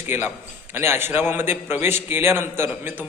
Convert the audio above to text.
केला आणि आश्रमामध्ये प्रवेश केल्यानंतर मी